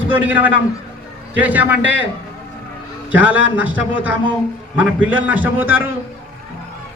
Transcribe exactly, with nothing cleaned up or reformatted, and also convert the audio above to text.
మనం చేశామంటే చాలా నష్టపోతాము, మన పిల్లలు నష్టపోతారు.